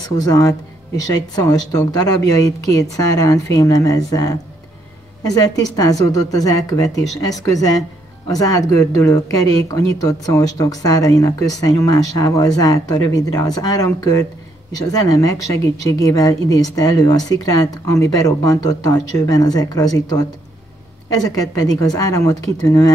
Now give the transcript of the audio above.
Huzalt és egy colstok darabjait két szárán fémlemezzel. Ezzel tisztázódott az elkövetés eszköze, az átgördülő kerék a nyitott colstok szárainak összenyomásával zárta rövidre az áramkört, és az elemek segítségével idézte elő a szikrát, ami berobbantotta a csőben az ekrazitot. Ezeket pedig az áramot kitűnően.